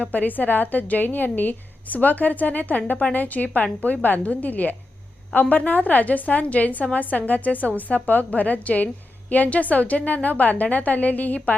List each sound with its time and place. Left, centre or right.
0.0 s a woman's voice: left